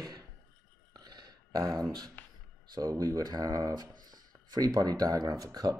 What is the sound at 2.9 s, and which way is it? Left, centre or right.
Speech, right.